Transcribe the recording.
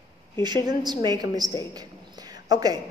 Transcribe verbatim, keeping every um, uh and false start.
You shouldn't make a mistake. Okay.